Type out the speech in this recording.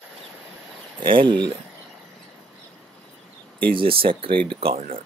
L is a sacred corner.